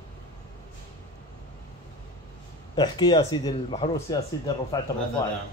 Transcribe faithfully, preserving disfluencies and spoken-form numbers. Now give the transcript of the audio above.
احكي يا سيدي المحروس، يا سيدي الرفعت الرفاعي.